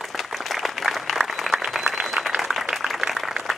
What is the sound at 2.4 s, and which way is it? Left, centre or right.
Applause, centre.